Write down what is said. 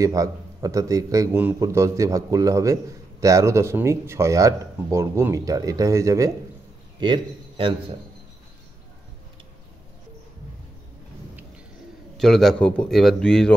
ভাগ, অর্থাৎ একে গুণ করে 10 দিয়ে ভাগ করলে হবে 13.68 বর্গ মিটার। এটা হয়ে যাবে এর অ্যান্সার। চলো দেখো এবার দুইয়ের।